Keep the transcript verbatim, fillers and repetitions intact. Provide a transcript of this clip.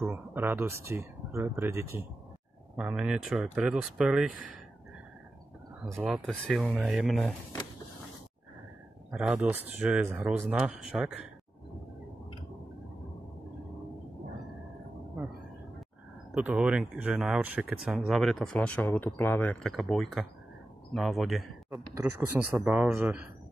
Radosti, že pre deti. Máme niečo aj pre dospelých. Zlaté, silné, jemné. Radosť, že je hrozná, však. Toto hovorím, že je najhoršie, keď sa zavrie tá fľaša, lebo to pláve jak taká bojka na vode. Trošku som sa bál, že